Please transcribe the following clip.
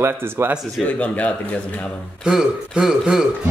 Left his glasses here. He's really bummed out that he doesn't have them. Who?